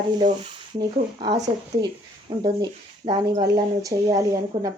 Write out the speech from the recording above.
నీకు ఆసక్తి ఉంటుంది. దానివల్ల నువ్వు చేయాలి అనుకున్న.